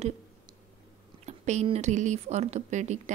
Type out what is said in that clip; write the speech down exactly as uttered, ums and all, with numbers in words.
Pain relief, orthopedic.